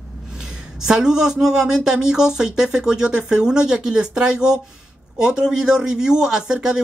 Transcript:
Saludos nuevamente amigos, soy Tefe Coyote F1 y aquí les traigo otro video review acerca de